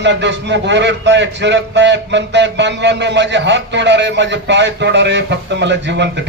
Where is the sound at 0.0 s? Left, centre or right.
Right.